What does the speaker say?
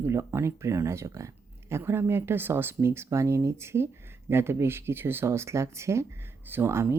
এগুলো অনেক প্রেরণা যোগায়। এখন আমি একটা সস মিক্স বানিয়ে নিচ্ছি, যাতে বেশ কিছু সস লাগছে। সো আমি